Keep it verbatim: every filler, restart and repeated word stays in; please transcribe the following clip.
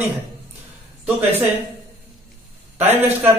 है। तो कैसे टाइम वेस्ट करने।